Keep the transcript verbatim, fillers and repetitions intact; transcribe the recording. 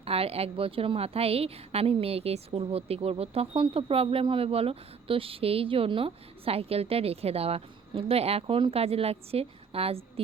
আর এক বছর মাথায় আমি মেয়েকে স্কুল ভর্তি করব, তখন তো প্রবলেম হবে বলো। তো সেই জন্য সাইকেলটা রেখে দেওয়া, তো এখন কাজে লাগছে। আজ।